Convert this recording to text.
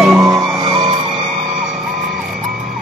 (no speech)